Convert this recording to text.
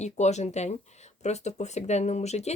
І кожен день, просто в повсякденному житті.